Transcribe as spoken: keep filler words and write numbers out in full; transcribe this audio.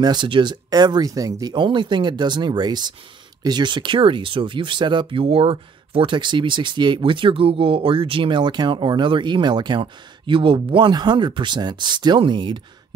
Messages, everything. The only thing it doesn't erase is your security. So if you've set up your Vortex C B sixty-eight with your Google or your Gmail account or another email account, you will one hundred percent still need